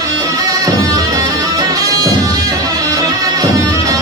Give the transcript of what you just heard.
(no speech)